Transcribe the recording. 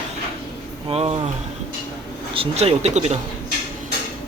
와, 진짜 역대급이다.